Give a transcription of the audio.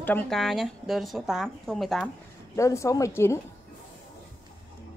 100k nhá. Đơn số 8, số 18. Đơn số 19.